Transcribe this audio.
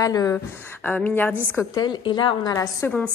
Le Mignardise cocktail. Et là, on a la seconde